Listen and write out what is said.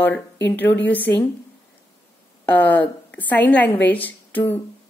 Introducing sign language to.